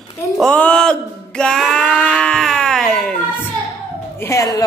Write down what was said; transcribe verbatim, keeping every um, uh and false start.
Oh guys, yellow.